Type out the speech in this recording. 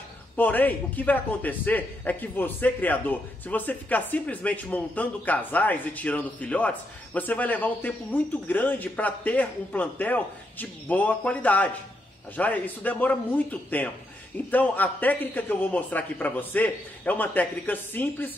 Porém, o que vai acontecer é que você, criador, se você ficar simplesmente montando casais e tirando filhotes, você vai levar um tempo muito grande para ter um plantel de boa qualidade. Já isso demora muito tempo. Então, a técnica que eu vou mostrar aqui para você é uma técnica simples.